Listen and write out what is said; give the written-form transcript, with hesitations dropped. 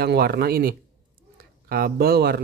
Yang warna ini. Kabel warna.